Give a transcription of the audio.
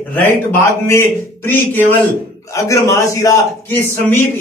Right भाग में pre केवल अग्र महाशिरा के समीप।